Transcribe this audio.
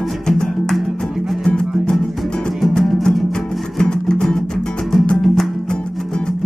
(no speech)